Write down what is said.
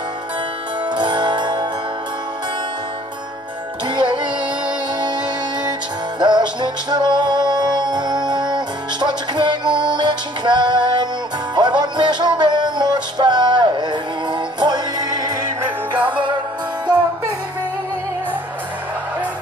Dieet, daar is niks weerom. Staait te knikken mit zien knijen. Hai wordt misselijk en moet spuien. Hoi met nkander, daar bin ik weer.